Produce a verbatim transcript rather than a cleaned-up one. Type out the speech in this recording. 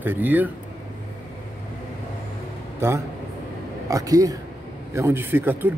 Bateria, tá? Aqui é onde fica a turbina.